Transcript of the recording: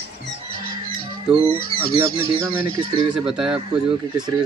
तो अभी आपने देखा मैंने किस तरीके से बताया आपको जो कि किस तरीके।